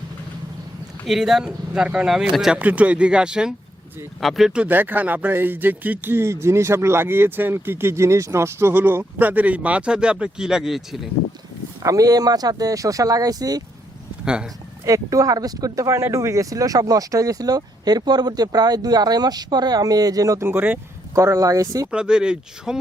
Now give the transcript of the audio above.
ইরিধান, যার কারণে আমি। আচ্ছা, আপনি একটু এদিকে আসেন। জি। আপনি একটু দেখান আপনার এই যে কি কি জিনিস আপনি লাগিয়েছেন, কি কি জিনিস নষ্ট হলো। আপনাদের এই মাচাতে আপনি কি লাগিয়েছিলেন? আমি এই মাছ হাতে শসা লাগাইছি। হ্যাঁ। একটু হারভেস্ট করতে পারি না, ডুবে গেছিলো, সব নষ্ট হয়ে গেছিলো। এর পরবর্তী প্রায় 2-2.5 মাস পরে আমি এই যে নতুন করে করলা লাগাইছি। আপনাদের এই।